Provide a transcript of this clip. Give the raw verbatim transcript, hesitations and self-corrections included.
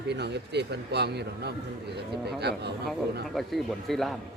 พี่น้อง FC เพิ่นกวางอยู่ดอกเนาะเพิ่นก็สิไปกลับเอา เขาก็ เนาะปูเนาะ เขาก็ซี่บนซี่ล่าง